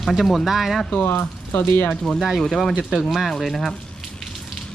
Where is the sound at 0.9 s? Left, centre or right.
Left.